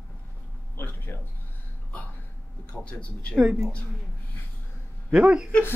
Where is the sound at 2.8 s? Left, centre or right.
Centre.